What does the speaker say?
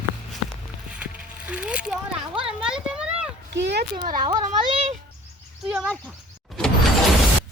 কি তুই আমার আবার মারলি? তুই আমার কি তুই আমার আবার মারলি? তুই আমার খা।